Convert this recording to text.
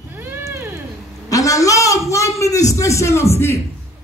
And I love one ministration of him.